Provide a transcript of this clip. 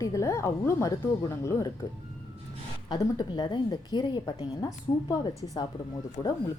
இதில் அவ்வளோ மருத்துவ குணங்களும் இருக்குது. அது மட்டும் இல்லாத இந்த கீரையை பார்த்திங்கன்னா சூப்பாக வச்சு சாப்பிடும்போது கூட உங்களுக்கு